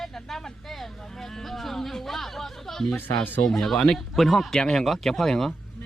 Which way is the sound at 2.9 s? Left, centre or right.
Left.